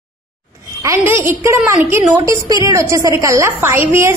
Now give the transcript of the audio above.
And ఇక్కడ మనకి notice period వచ్చేసరికల్లా 5 ఇయర్స్.